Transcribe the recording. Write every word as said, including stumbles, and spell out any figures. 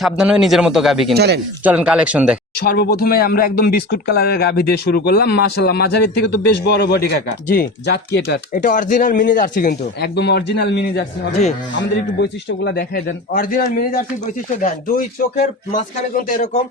সাবধান হয়ে নিজের মতো গাভী কিনবেন। চলেন। চলেন কালেকশন দেখ। সর্বপ্রথমে আমরা একদম বিস্কুট কালারের গাভী দিয়ে শুরু করলাম। মাশাআল্লাহ, মাঝারির থেকে তো বেশ বড় বডি কাকা। জি। জাত কি এটার? এটা original mini jersey কিন্তু। একদম original mini jersey হবে। জি। আমাদের একটু বৈশিষ্ট্যগুলো দেখাই দেন। অরিজিনাল মিনি জার্সির বৈশিষ্ট্য দেন, দুই চোখের মাঝখানে কিন্তু এরকম।